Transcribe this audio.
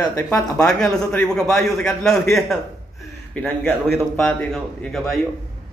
Tay Pat, abangan lang sa tari mo kabayo sa kadlaw niya. Pinangga lang itong Pat yung kabayo.